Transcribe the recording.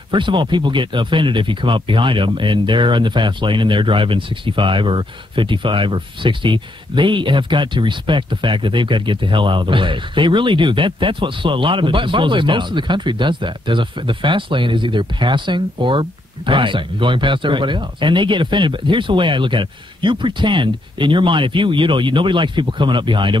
First of all, people get offended if you come up behind them and they're in the fast lane and they're driving 65 or 55 or 60. They have got to respect the fact that they've got to get the hell out of the way. They really do. That's what a lot of it. By the way, most of the country does that. The fast lane is either passing or passing, going past everybody else. And they get offended. But here's the way I look at it. You pretend in your mind, if nobody likes people coming up behind them.